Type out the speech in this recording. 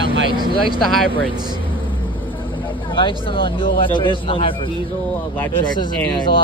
Likes. He likes the hybrids. He likes the new electrics. So this one's diesel, electric. This is a diesel,